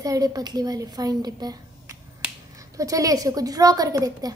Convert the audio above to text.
Side पतली वाली fine tip है। तो चलिए इसे कुछ ड्रॉ करके देखते हैं।